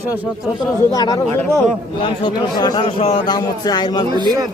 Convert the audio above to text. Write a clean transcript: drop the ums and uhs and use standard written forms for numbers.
1700, 1800, 1700, 1800 দাম হচ্ছে আয়ের মাছগুলি।